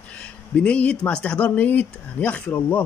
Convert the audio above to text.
بنية، مع استحضار نية أن يغفر الله.